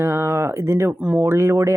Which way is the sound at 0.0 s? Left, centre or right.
Right.